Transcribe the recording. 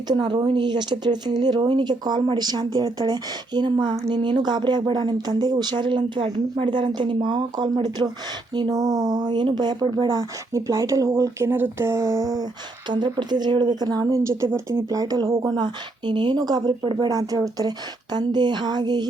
ನಾನು ರೋಹಿಣಿಗೆ ಈಗಷ್ಟೇ ತಿಳಿಸ್ತೀನಿ. ಇಲ್ಲಿ ರೋಹಿಣಿಗೆ ಕಾಲ್ ಮಾಡಿ ಶಾಂತಿ ಹೇಳ್ತಾಳೆ, ಏನಮ್ಮ ನೀನೇನು ಗಾಬರಿ ಆಗಬೇಡ, ನಿಮ್ಮ ತಂದೆಗೆ ಹುಷಾರಿಲ್ಲ ಅಂತ ಅಡ್ಮಿಟ್ ಮಾಡಿದಾರಂತೆ, ನಿಮ್ಮ ಮಾವ ಕಾಲ್ ಮಾಡಿದ್ರು, ನೀನು ಏನು ಭಯ ಪಡಬೇಡ, ನೀ ಫ್ಲೈಟಲ್ಲಿ ಹೋಗೋಕೆ ಏನಾದ್ರು ತೊಂದರೆ ಪಡ್ತಿದ್ರೆ ಹೇಳು, ಬೇಕಾದ್ರೆ ನಾನು ನಿನ್ನ ಜೊತೆ ಬರ್ತೀನಿ, ಫ್ಲೈಟಲ್ಲಿ ಹೋಗೋಣ, ನೀನೇನು ಗಾಬರಿ ಪಡಬೇಡ ಅಂತ ಹೇಳ್ತಾರೆ. ತಂದೆ ಹಾಗೆ.